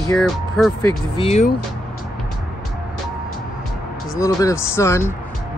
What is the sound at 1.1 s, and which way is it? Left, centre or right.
Speech, centre.